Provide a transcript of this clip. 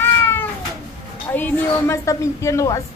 Ay, mi mamá está mintiendo bastante.